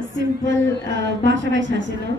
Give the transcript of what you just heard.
Simple bhasha bai sasino.